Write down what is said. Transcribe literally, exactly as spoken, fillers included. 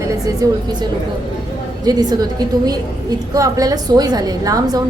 जे जे ओळखीचे लोक जे दिसत होते की तुम्ही इतकं आपल्याला सोय झाली आहे, लांब जाऊन.